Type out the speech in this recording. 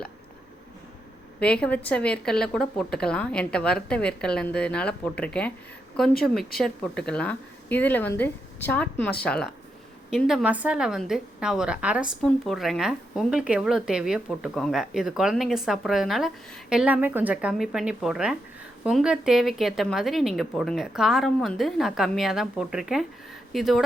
வேக வச்ச வேர்க்கடலை கூட போட்டுக்கலாம். என்கிட்ட வறுத்த வேர்க்கடலை இருந்ததுனால போட்டிருக்கேன். கொஞ்சம் மிக்சர் போட்டுக்கலாம். இதில் வந்து சாட் மசாலா, இந்த மசாலா வந்து நான் ஒரு அரை ஸ்பூன் போடுறேங்க. உங்களுக்கு எவ்வளோ தேவையோ போட்டுக்கோங்க. இது குழந்தைங்க சாப்பிட்றதுனால எல்லாமே கொஞ்சம் கம்மி பண்ணி போடுறேன். உங்கள் தேவைக்கு ஏற்ற மாதிரி நீங்கள் போடுங்க. காரம் வந்து நான் கம்மியாக தான் போட்டிருக்கேன். இதோட.